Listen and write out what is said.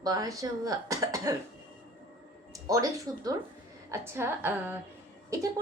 মাশাআল্লাহ, অনেক সুন্দর। আচ্ছা, এটা।